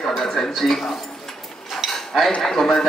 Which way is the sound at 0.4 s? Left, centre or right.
Centre.